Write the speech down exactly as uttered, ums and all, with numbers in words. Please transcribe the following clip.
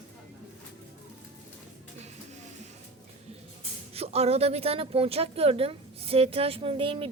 Şu arada bir tane ponçak gördüm. S T H mı değil mi?